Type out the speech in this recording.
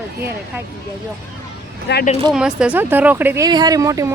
ઘેરે થાકી ગયા. જો, ગાર્ડન બહુ મસ્ત છે, ધરોખડી એવી સારી મોટી.